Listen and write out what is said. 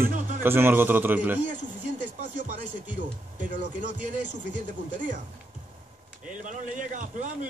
Casi marco otro triple. Tenía suficiente espacio para ese tiro, pero lo que no tiene es suficiente puntería. El balón le llega a Plumlee.